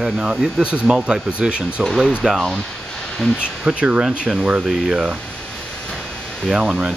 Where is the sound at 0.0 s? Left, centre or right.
Centre.